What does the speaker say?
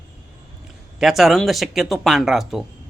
त्याचा रंग शक्यतो पांढरा असतो.